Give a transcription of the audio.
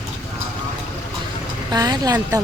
ປາด ร้านตำ